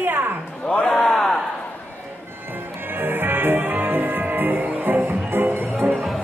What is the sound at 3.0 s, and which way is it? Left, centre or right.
Music, right.